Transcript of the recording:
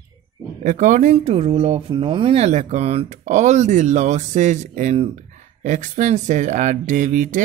According to rule of nominal account, all the losses and expenses are debited.